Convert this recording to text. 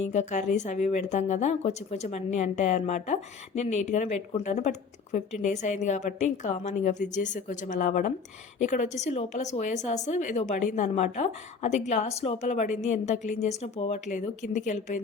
ఇంకా కర్రీస్ అవి పెడతాం కదా, కొంచెం కొంచెం అన్నీ అంటాయి అనమాట. నేను నీట్గానే పెట్టుకుంటాను, బట్ 15 డేస్ అయింది కాబట్టి ఇంకా కామన్ ఇంకా ఫ్రిడ్జెస్ కొంచెం అలా అవ్వడం. ఇక్కడ వచ్చేసి లోపల సోయా సాస్ ఏదో పడింది అనమాట. అది గ్లాస్ లోపల పడింది, ఎంత క్లీన్ చేసినా పోవట్లేదు, కిందికి వెళ్ళిపోయింది.